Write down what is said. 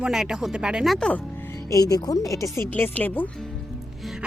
না, এটা হতে পারে না তো। এই দেখুন, এটা সিডলেস লেবু।